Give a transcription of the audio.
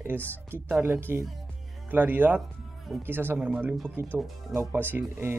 Es quitarle aquí claridad. Voy quizás a mermarle un poquito la opacidad,